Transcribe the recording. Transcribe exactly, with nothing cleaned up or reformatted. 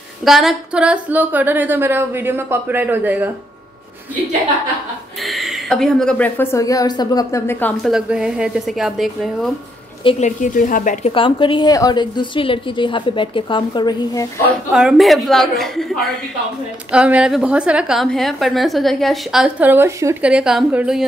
गाना थोड़ा स्लो कर दो, नहीं तो मेरा वीडियो में कॉपीराइट हो जाएगा। ये क्या? अभी हम लोग का ब्रेकफास्ट हो गया और सब लोग अपने अपने काम पे लग गए हैं। जैसे कि आप देख रहे हो, एक लड़की जो यहाँ बैठ के काम कर रही है और एक दूसरी लड़की जो यहाँ पे बैठ के काम कर रही है। और, और मैं व्लॉग भी काम है और मेरा भी बहुत सारा काम है, पर मैंने सोचा कि आज आज थोड़ा बहुत शूट करके काम कर लूँ।